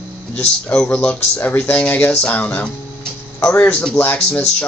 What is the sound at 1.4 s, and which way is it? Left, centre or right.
Speech, left.